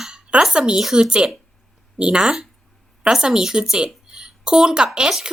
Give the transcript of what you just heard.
รัศมีคือ 7 นี่นะ รัศมีคือ 7 คูณกับ h